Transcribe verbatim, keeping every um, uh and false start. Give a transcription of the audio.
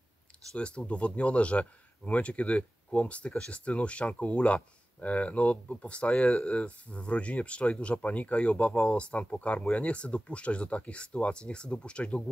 Zresztą jest to udowodnione, że w momencie, kiedy kłąb styka się z tylną ścianką ula, no, powstaje w rodzinie pszczelej duża panika i obawa o stan pokarmu. Ja nie chcę dopuszczać do takich sytuacji, nie chcę dopuszczać do